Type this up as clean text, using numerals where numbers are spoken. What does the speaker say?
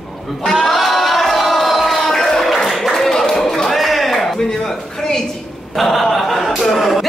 네. 선배님은 crazy.